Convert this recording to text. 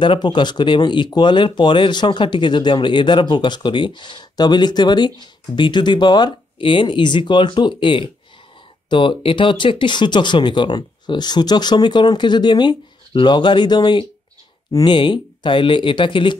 দ্বারা প্রকাশ করি এবং ইকুয়ালের পরের সংখ্যাটিকে যদি আমরা এ দ্বারা প্রকাশ করি, তবে লিখতে পারি b to the power n is equal to a। তো এটা হচ্ছে একটি সূচক সমীকরণ। সূচক সমীকরণকে যদি আমি লগারিদমে নেই, তাহলে এটাকে লিখতে